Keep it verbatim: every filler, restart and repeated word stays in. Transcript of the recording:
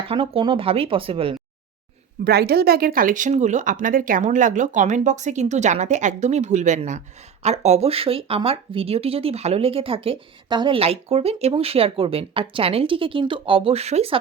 দেখানো কোনোভাবেই পসিবল না। ব্রাইডাল ব্যাগের কালেকশনগুলো আপনাদের কেমন লাগলো কমেন্ট বক্সে কিন্তু জানাতে একদমই ভুলবেন না। আর অবশ্যই আমার ভিডিওটি যদি ভালো লেগে থাকে তাহলে লাইক করবেন এবং শেয়ার করবেন, আর চ্যানেলটিকে কিন্তু অবশ্যই।